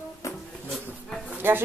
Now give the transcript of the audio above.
Я.